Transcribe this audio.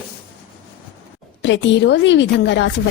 ప్రతిరోజు ఈ విధంగా రాశి.